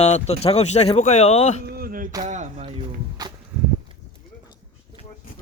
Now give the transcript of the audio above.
또 작업 시작해볼까요? 눈을 감아요.